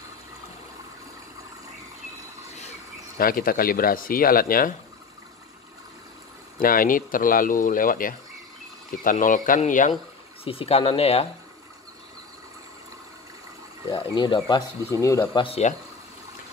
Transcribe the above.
Nah, kita kalibrasi alatnya. Nah, ini terlalu lewat ya. Kita nolkan yang sisi kanannya ya. Ya, ini udah pas, di sini udah pas ya.